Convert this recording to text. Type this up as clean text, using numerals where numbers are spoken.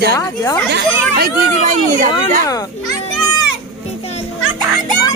যা যা, ওই দিদিভাই নিয়ে যাবে।